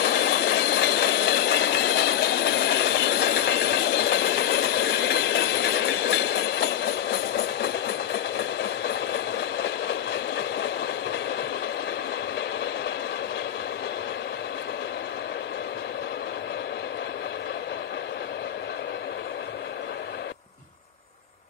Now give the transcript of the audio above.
(no speech)